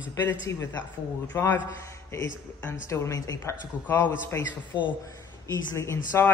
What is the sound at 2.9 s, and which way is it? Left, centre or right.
Speech, centre.